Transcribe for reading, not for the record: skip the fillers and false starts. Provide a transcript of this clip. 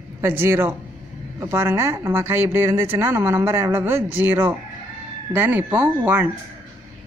இப்போ 0. இப்போ பாருங்கள், நம்ம கை இப்படி இருந்துச்சுன்னா நம்ம நம்பர் எவ்வளவு? 0. தென் இப்போ 1.